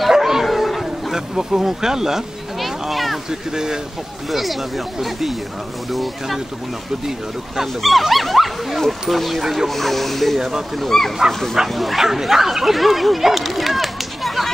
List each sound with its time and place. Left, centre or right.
0.2 s bow-wow: centre
0.5 s a sound: centre
1.1 s speech: centre
2.6 s a sound: centre
3.3 s speech: centre
4.3 s speech: centre
9.7 s speech: centre
11.7 s speech: centre
12.0 s dog: centre